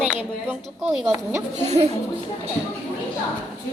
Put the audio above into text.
이게 물병 뚜껑이거든요.